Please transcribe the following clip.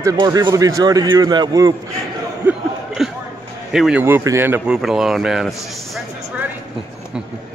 More people to be joining you in that whoop. Hate when you whoop and you end up whooping alone, man. It's just...